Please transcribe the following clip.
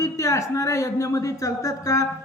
ते असणाऱ्या यज्ञामध्ये चालतात का?